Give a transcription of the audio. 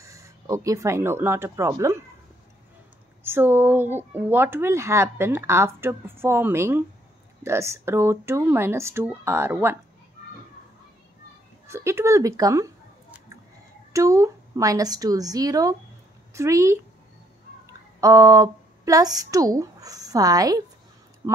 Okay, fine, no, not a problem. So what will happen after performing this rho 2 minus 2R1? So it will become 2 minus 2 0, 3 plus 2 5.